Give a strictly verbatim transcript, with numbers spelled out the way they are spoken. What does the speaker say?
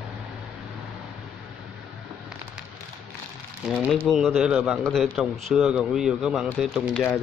Ngàn mét vuông có thể là bạn có thể trồng sưa, còn ví dụ các bạn có thể trồng dài.